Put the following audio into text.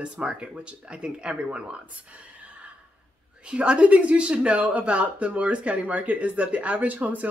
This market, which I think everyone wants. Other things you should know about the Morris County market is that the average home sale